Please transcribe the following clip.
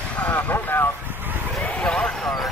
Golden House ELR car.